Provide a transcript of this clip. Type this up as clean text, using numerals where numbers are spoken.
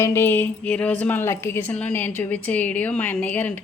అండి, ఈరోజు మన లక్కీ కిచెన్లో నేను చూపించే వీడియో మా అన్నయ్య గారి ఇంటికి.